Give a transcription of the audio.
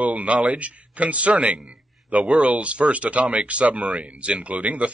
Knowledge concerning the world's first atomic submarines, including the